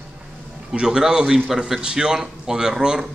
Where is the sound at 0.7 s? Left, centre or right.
Centre.